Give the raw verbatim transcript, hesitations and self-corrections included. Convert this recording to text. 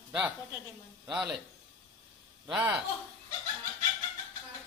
రా రాలే రా.